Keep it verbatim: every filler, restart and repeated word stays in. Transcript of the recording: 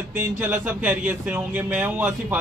इंशाल्लाह सब खैरियत से होंगे। मैं हूं आसिफ।